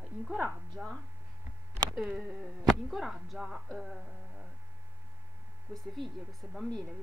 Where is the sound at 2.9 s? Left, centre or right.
Centre.